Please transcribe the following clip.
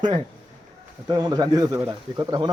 তোর মনে শান্তি হচ্ছে বেটা, এই কথাটা।